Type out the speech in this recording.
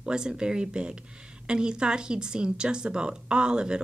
Wasn't very big, and he thought he'd seen just about all of it.